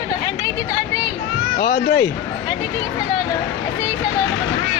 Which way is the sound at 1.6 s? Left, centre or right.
Left.